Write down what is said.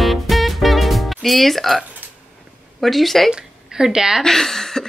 These are, what did you say? Her dad.